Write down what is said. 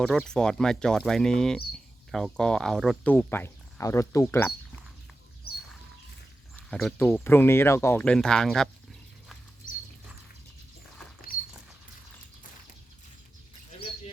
รถฟอร์ดมาจอดไว้นี้ เราก็เอารถตู้ไป เอารถตู้กลับ เอารถตู้พรุ่งนี้เราก็ออกเดินทางครับ